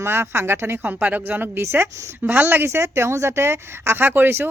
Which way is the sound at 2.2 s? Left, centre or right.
Right.